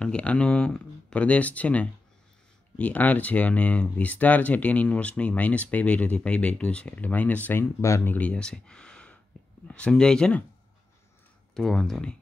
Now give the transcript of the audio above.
કારણ કે આનો પ્રદેશ છે ને એ આર છે અને વિસ્તાર છે ten ઇનવર્સનો A minus pi by ટુથી pi by two છે, એટલે માઇનસ સાઇન બહાર નીકળી જશે. સમજાય છે ને? તો વાંધો નહીં.